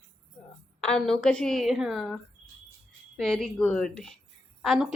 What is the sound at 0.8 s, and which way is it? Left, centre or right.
A woman's voice, centre.